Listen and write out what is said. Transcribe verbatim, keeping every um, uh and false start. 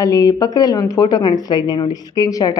ಅಲ್ಲಿ ಪಕ್ಕದಲ್ಲಿ ಒಂದು ಫೋಟೋ ಕಾಣಿಸ್ತಾ ಇದೆ ನೋಡಿ, ಸ್ಕ್ರೀನ್ ಶಾಟ್.